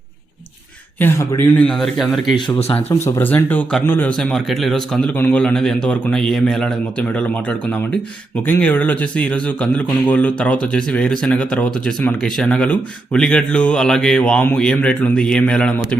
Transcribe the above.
Yeah, good evening అందరికీ శుభ సాయంత్రం. సో ప్రజెంట్ కర్నూలు వ్యవసాయ మార్కెట్లో ఈరోజు కందులు కొనుగోలు అనేది ఎంతవరకు ఉన్నాయి, ఏమి ఎలా అనేది మొత్తం వీడియోలో మాట్లాడుకుందామండి. ముఖ్యంగా ఈ వీడియోలో వచ్చేసి ఈరోజు కందులు కొనుగోలు, తర్వాత వచ్చేసి వేరుశెనగ, తర్వాత వచ్చేసి మనకి శనగలు, ఉల్లిగడ్డలు, అలాగే వాము ఏం రేట్లు ఉంది, ఏం ఎలా అనేది మొత్తం.